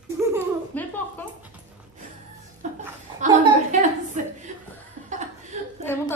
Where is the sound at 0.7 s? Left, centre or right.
Centre.